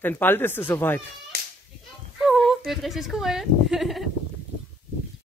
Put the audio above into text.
Denn bald ist es soweit. Juhu, wird richtig cool.